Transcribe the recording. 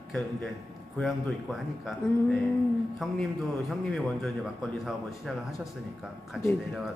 이제 고향도 있고 하니까 네. 형님이 먼저 이제 막걸리 사업을 시작을 하셨으니까 같이 네네. 내려와.